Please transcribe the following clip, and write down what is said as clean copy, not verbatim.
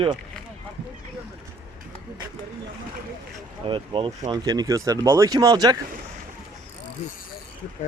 Evet, balık şu an kendini gösterdi. Balığı kim alacak?